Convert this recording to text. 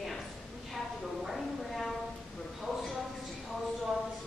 We have to go running around from post office to post office.